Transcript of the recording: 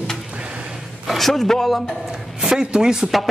Show de bola! Feito isso, tá